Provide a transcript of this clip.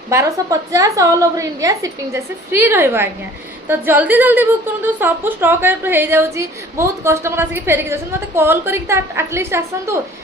1250, all over India shipping charge free ରହିବ ଆଜ୍ଞା। ତ ଜଲ୍ଦି ଜଲ୍ଦି ବୁକ୍ କରନ୍ତୁ, ସବୁ ଷ୍ଟକ୍ ଆଉଟ୍ ହେଇଯାଉଛି। ବହୁତ କଷ୍ଟମର ଆସିକି ଫେରିକି ଯାଉଛନ୍ତି। ମୋତେ କଲ୍ କରିକି ତ ଆଟଲିଷ୍ଟ ଆସନ୍ତୁ।